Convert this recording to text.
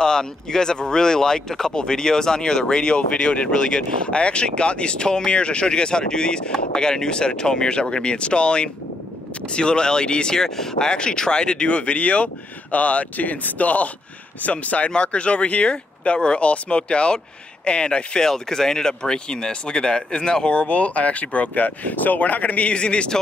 You guys have really liked a couple videos on here. The radio video did really good. I actually got these tow mirrors. I showed you guys how to do these. I got a new set of tow mirrors that we're gonna be installing. See little LEDs here. I actually tried to do a video to install some side markers over here that were all smoked out, and I failed because I ended up breaking this. Look at that. Isn't that horrible? I actually broke that. So we're not gonna be using these tow